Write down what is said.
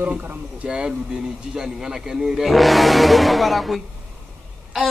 Karamɔgɔ. Cɛ ludeni jija nin kana kɛ ne ye dɛ. Nɔgɔyara koyi.